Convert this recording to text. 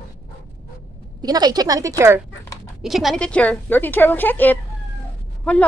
Sige na kay check na ni teacher. I-check na ni teacher. Your teacher will check it. Hala.